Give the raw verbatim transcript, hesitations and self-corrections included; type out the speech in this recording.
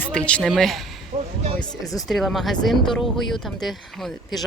Туристичними. Ось зустріла магазин дорогою, там, де о, піжами.